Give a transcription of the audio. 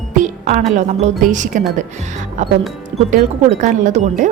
ആണല്ലോ നമ്മൾ ഉദ്ദേശിക്കുന്നത്. അപ്പം കുട്ടികൾക്ക് കൊടുക്കാനുള്ളത് കൊണ്ട്.